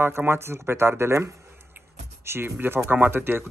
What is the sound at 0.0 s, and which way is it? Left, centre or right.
Speech, right.